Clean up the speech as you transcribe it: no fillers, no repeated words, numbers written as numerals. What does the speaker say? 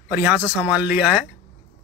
और यहाँ से सामान लिया है।